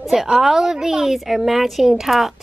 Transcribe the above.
So all of these are matching tops.